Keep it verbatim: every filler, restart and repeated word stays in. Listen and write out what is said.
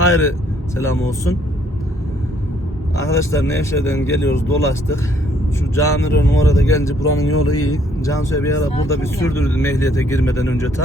Ayrı selam olsun. Arkadaşlar Nevşehir'den geliyoruz, dolaştık. Şu Camiro'nun orada gelince buranın yolu iyi. Cansu'ya bir ara burada bir sürdürdüm ehliyete girmeden önce tam.